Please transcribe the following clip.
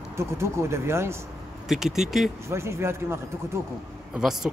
Tuku Tuku oder wie heißt? Tiki Tiki? Ich weiß nicht, wie hat gemacht. Tuku Tuku. Was?